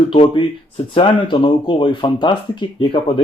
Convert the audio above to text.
Утопії, соціальної та наукової фантастики, яка подає.